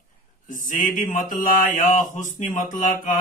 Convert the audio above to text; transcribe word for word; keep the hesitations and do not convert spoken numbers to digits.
ज़ेबी मतला या हुस्न मतला का।